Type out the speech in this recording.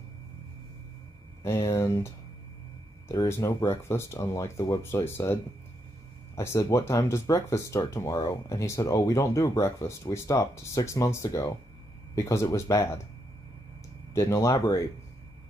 And there is no breakfast, unlike the website said. I said, what time does breakfast start tomorrow? And he said, oh, we don't do breakfast. We stopped 6 months ago because it was bad. Didn't elaborate.